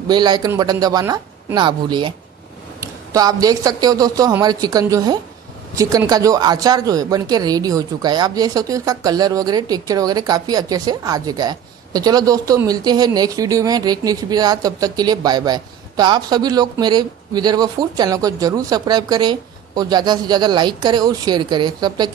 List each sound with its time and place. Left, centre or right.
0.1 s speech: centre